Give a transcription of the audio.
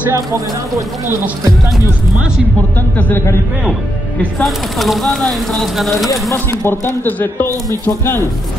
Se ha apoderado en uno de los peldaños más importantes del jaripeo. Está catalogada entre las ganaderías más importantes de todo Michoacán.